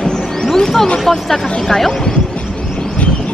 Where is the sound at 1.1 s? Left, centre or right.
Centre.